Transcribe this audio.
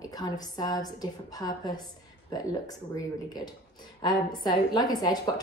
It kind of serves a different purpose, but looks really, really good. So like I said, you've got